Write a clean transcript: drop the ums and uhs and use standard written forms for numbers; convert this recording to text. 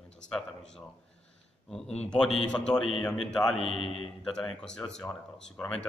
In trasferta, quindi ci sono un po' di fattori ambientali da tenere in considerazione, però sicuramente.